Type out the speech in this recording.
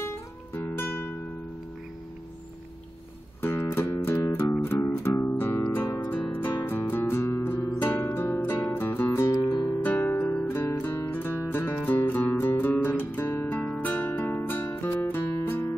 (no speech)